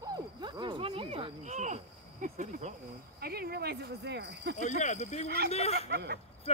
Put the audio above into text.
Oh, look, there's one in there. I didn't even see that. He said he caught one. I didn't realize it was there. Oh yeah, the big one there? Yeah.